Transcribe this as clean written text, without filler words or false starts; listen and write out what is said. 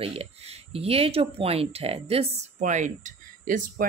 रही है। ये जो पॉइंट है, this point, इस पॉइंट।